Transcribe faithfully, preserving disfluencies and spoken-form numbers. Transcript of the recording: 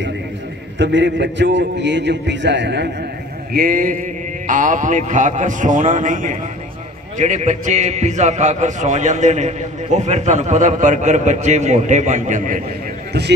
तो मेरे बच्चों, ये जो पिज़्ज़ा है ना, ये आपने खाकर सोना नहीं है। जेड़े बच्चे पिज़्ज़ा खाकर सौ जाते हैं, वो फिर ਤੁਹਾਨੂੰ ਪਤਾ ਬਰਗਰ ਬੱਚੇ ਮੋਟੇ ਬਣ ਜਾਂਦੇ ਨੇ। ਤੁਸੀਂ।